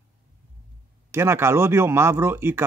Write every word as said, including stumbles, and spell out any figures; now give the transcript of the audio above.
Και ένα καλώδιο μαύρο ή